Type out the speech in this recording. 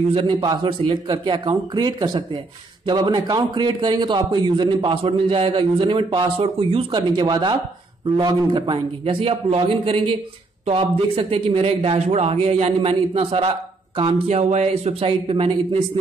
User name password select करके account create कर सकते हैं। जब अपना अकाउंट क्रिएट करेंगे तो आपको user name password मिल जाएगा। User name and password को यूज करने के बाद आप लॉग इन कर पाएंगे। जैसे ही आप लॉग इन करेंगे तो आप देख सकते हैं कि मेरा एक डैशबोर्ड आ गया है, यानी मैंने इतना सारा काम किया हुआ है इस वेबसाइट पे, मैंने इतने।